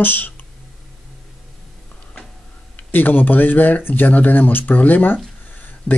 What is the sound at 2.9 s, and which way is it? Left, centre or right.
Speech, left.